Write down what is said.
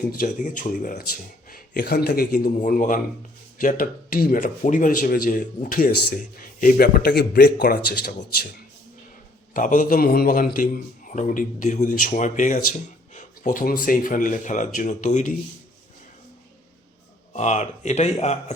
কিন্তু চারিদিকে ছড়িয়ে বেড়াচ্ছে। এখান থেকে কিন্তু মোহনবাগান যে একটা টিম, একটা পরিবার হিসেবে যে উঠে এসছে, এই ব্যাপারটাকে ব্রেক করার চেষ্টা করছে। তা আপাতত মোহনবাগান টিম মোটামুটি দীর্ঘদিন সময় পেয়ে গেছে, প্রথম সেমিফাইনালে খেলার জন্য তৈরি। আর এটাই।